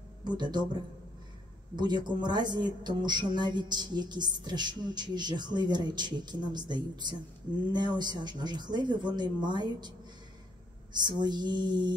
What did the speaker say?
Буде добре. В будь-якому разі, тому що навіть якісь страшнючі, жахливі речі, які нам здаються неосяжно жахливі, вони мають свої.